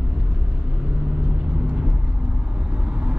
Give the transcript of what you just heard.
(no speech)